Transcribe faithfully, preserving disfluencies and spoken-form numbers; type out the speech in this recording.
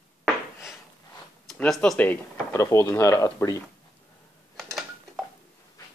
Nästa steg för att få den här att bli.